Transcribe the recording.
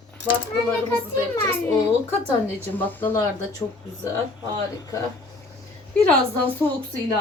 Baklalarımızı da yapacağız. Oo, kat anneciğim, baklalar da çok güzel. Harika. Birazdan soğuk su ilave.